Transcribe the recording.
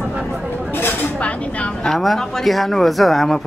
आमा के खानुभएको छ आमा?